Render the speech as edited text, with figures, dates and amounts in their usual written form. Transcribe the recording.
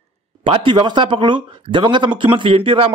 Party వ్యవస్థాపకులు దివంగత ముఖ్యమంత్రి ఎన్టీ.